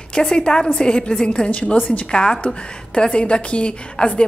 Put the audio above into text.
Que aceitaram ser representante no sindicato, trazendo aqui as